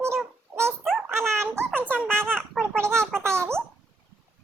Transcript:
మీరు వేస్తూ అలా అంటే కొంచెం బాగా పొడి పొడిగా అయిపోతాయి అవి.